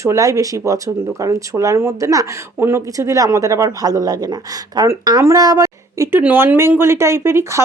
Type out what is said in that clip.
ছোলাই বেশি পছন্দ, কারণ ছোলার মধ্যে না অন্য কিছু দিলে আমাদের আবার ভালো লাগে না, কারণ আমরা আবার একটু নন বেঙ্গলি টাইপেরই।